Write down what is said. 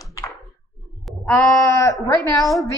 Right now,